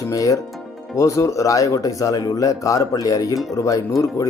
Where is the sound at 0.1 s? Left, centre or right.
Left.